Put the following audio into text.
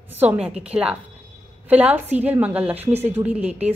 सौम्या के खिलाफ। फिलहाल सीरियल मंगल लक्ष्मी से जुड़ी लेटेस्ट।